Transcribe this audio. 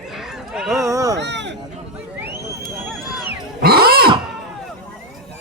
ఆ!